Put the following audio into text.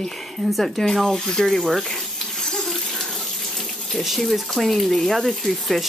Ends up doing all the dirty work. Because she was cleaning the other three fish.